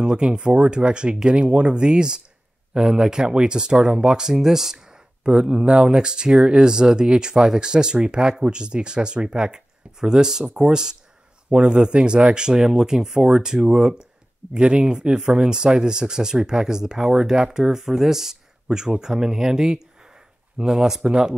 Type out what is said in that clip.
Looking forward to actually getting one of these, and I can't wait to start unboxing this. But now next here is the H5 accessory pack, which is the accessory pack for this, of course. One of the things I actually am looking forward to getting from inside this accessory pack is the power adapter for this, which will come in handy. And then last but not